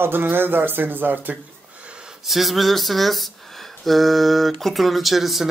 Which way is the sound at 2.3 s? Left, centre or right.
Centre.